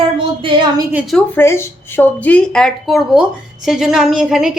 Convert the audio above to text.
এর মধ্যে আমি কিছু ফ্রেশ সবজি অ্যাড করব, সেজন্য আমি এখানে।